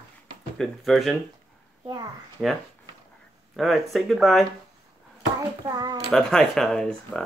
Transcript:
Good version? Yeah. Yeah? All right, say goodbye. Bye-bye. Bye-bye, guys. Bye.